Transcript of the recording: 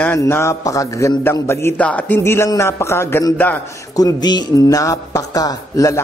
Napakagandang balita at hindi lang napakaganda kundi napakalalaki.